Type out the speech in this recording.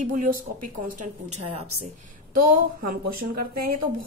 इबुलियोस्कोपिक constant पूछा है आपसे, तो हम क्वेश्चन करते हैं। ये तो